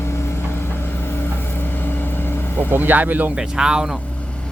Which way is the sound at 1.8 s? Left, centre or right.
Left.